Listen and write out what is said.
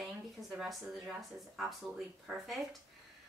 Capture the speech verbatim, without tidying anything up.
Because the rest of the dress is absolutely perfect.